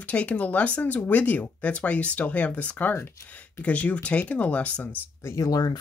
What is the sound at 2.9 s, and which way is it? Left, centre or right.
Speech, left.